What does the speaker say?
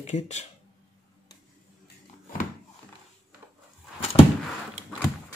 It.